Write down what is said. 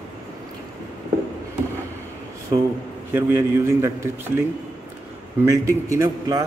So here we are using the Tripsling, melting enough glass.